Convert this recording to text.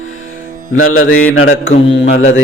நல்லதே நடக்கும், நல்லதே.